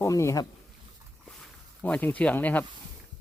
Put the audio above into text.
มนี่ครับ หัวเฉียงๆเลยครับ